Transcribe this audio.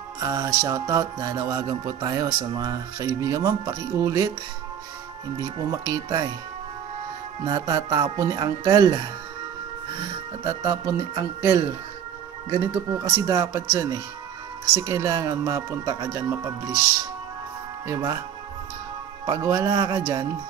Shout out, nanawagan po tayo sa mga kaibigan. Ma'am, pakiulit. Hindi po makita eh. Natatapon ni Uncle. Natatapon ni Uncle. Ganito po kasi dapat yan eh. Kasi kailangan mapunta ka dyan, mapublish. Diba? Pag wala ka dyan,